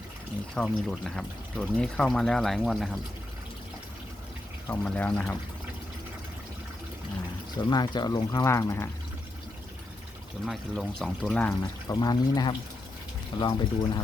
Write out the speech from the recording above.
มีเข้ามีหลุดนะครับสูตรนี้เข้ามาแล้วหลายงวดนะครับ เข้ามาแล้วนะครับ ส่วนมากจะลงข้างล่างนะฮะ ส่วนมากจะลง2ตัวล่างนะ ประมาณนี้นะครับ ลองไปดูนะครับ